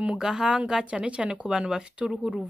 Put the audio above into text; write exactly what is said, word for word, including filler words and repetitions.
Mu gahanga, cyane cyane ku bantu bafite uruhu.